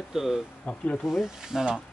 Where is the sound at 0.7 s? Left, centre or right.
Left.